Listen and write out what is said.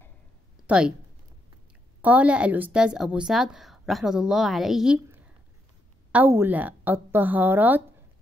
طيب، قال الأستاذ أبو سعد رحمة الله عليه: أولى الطهارات.